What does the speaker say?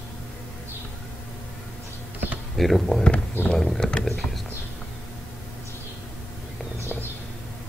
0.1 करके देखिए इसको। 0.1।